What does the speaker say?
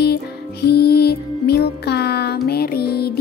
Hi, Milka, Mary.